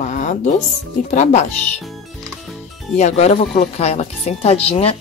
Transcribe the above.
Lados e pra baixo. E agora eu vou colocar ela aqui sentadinha.